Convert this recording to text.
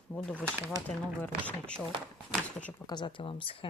Буду вишивати новий рушничок. Ось хочу показати вам схему.